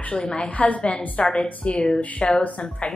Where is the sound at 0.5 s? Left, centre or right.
Left.